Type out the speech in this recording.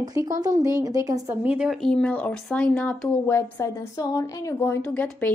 Click on the link, they can submit their email or sign up to a website and so on, and you're going to get paid.